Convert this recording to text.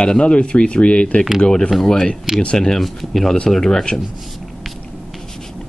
Add another 338, they can go a different way. You can send him, this other direction.